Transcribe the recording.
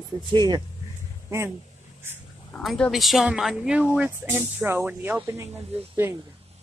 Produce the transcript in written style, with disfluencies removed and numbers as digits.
Is here, and I'm going to be showing my newest intro in the opening of this video.